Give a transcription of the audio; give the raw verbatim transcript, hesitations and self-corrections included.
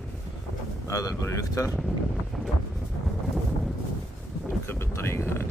هذا البروجيكتر يركب بالطريقة هذه.